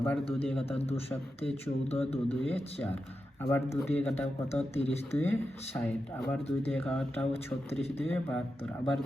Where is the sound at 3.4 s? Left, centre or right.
Centre.